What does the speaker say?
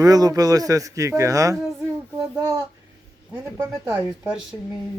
Вилупилося скільки, га? Перші рази укладала. Я не пам'ятаю, перший мій.